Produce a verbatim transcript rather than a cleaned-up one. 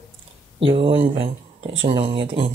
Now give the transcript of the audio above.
Yun, Bang. Cek seneng niat ini.